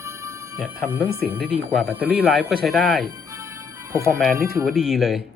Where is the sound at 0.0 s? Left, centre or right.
Centre.